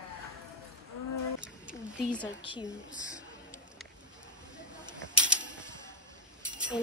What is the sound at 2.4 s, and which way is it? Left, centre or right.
Speech, centre.